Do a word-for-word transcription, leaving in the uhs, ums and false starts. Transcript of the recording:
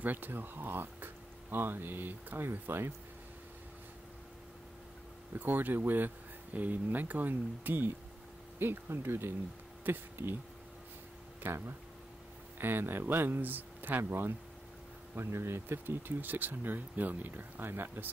Red-tailed hawk on a climbing flame, recorded with a Nikon D eight hundred fifty camera and a lens Tamron one hundred fifty to six hundred millimeter. I'm at the